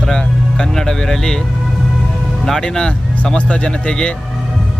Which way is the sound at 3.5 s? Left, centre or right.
Left.